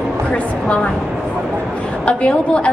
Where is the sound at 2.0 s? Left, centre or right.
Left.